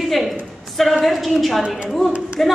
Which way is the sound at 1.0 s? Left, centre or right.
Centre.